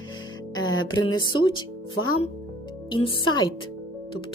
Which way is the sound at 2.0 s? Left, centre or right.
Left.